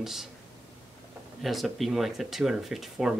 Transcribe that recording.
It has a beam length at 254